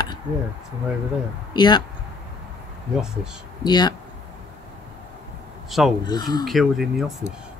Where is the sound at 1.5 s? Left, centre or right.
Centre.